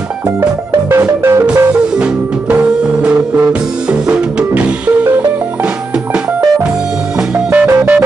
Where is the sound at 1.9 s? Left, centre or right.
Centre.